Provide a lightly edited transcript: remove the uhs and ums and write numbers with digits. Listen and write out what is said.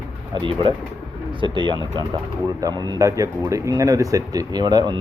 അത് ഇവിടെ സെറ്റ് ചെയ്യാൻ നിൽക്കണ്ട. കൂടിട്ട് നമ്മൾ ഉണ്ടാക്കിയ കൂട് ഇങ്ങനെ ഒരു സെറ്റ് ഇവിടെ.